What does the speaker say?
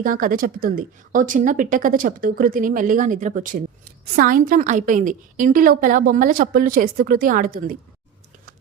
కథ చెప్తుంది. ఓ చిన్న పిట్ట కథ చెప్తూ కృతిని మెల్లిగా నిద్రపుచ్చింది. సాయంత్రం అయిపోయింది. ఇంటి లోపల బొమ్మల చప్పుళ్ళు చేస్తూ కృతి ఆడుతుంది.